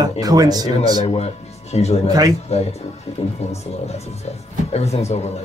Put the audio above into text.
Coincidence. Even though they weren't hugely metal, they influenced a lot of that sort of stuff. Everything's all related.